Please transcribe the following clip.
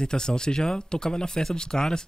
Apresentação, você já tocava na festa dos caras.